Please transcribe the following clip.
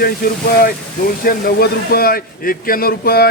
80 रुपये, 290 रुपये, 91 रुपये.